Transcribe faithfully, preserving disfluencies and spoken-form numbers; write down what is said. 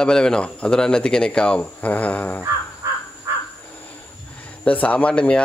කලබල වෙනවා අඳුරන්නේ නැති කෙනෙක් ආවම. දැන් සාමාන්‍ය මෙයා.